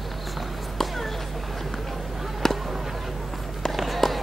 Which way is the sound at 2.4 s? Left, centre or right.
Centre.